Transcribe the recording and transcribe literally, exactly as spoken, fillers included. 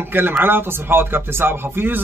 نتكلم على تصريحات كابتن سعد حفيظ.